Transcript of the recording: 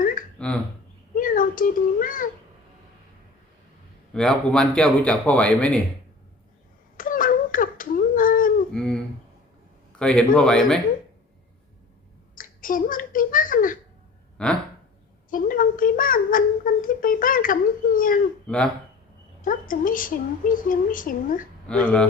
เออ เนี่ยเราใจดีมาก แล้วกุมารแก้วรู้จักพ่อไหวไหมนี่ เพิ่งมารู้กับถุงเงิน อืม เคยเห็นพ่อไหวไหม เห็นวันไปบ้านน่ะ ฮะ เห็นวันไปบ้านวันที่ไปบ้านกับมิเฮียง เหรอ ครับแต่ไม่เห็นไม่เฮียงไม่เห็นนะ เออเหรอ